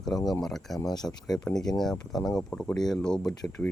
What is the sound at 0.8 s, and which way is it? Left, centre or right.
Speech, left.